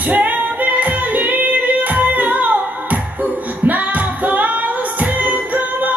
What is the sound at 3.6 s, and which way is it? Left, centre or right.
Music, right.